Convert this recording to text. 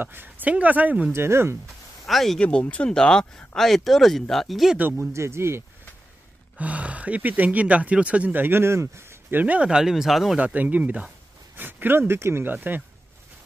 생가사의 문제는 아예 이게 멈춘다, 아예 떨어진다, 이게 더 문제지. 잎이 땡긴다, 뒤로 처진다, 이거는 열매가 달리면 자동으로 다 땡깁니다. 그런 느낌인 것 같아요.